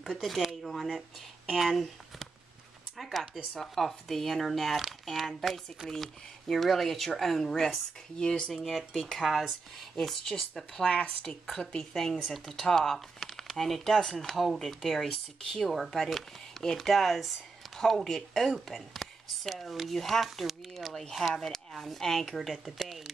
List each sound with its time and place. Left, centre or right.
0.2 s speech: centre; by 8.5 s left
8.6 s speech: centre
10.8 s speech: left
11.7 s speech: centre
22.8 s a sound: centre